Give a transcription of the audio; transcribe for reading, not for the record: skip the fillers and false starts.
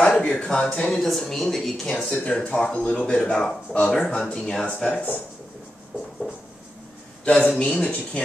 Of your content, it doesn't mean that you can't sit there and talk a little bit about other hunting aspects. Doesn't mean that you can't.